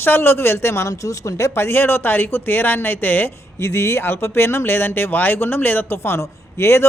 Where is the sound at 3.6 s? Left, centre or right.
Left.